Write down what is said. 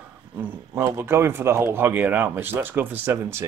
Well, we're going for the whole hog here, aren't we? So let's go for 70.